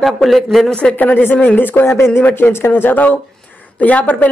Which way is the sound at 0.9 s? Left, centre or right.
Left.